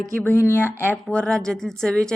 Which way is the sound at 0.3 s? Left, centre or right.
Left.